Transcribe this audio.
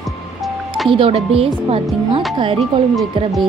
இதோட பேஸ் பார்த்திங்கன்னா கறி குழம்பு வைக்கிற பேஸ்.